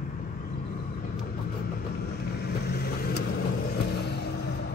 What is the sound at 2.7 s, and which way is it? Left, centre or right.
Vehicle, left.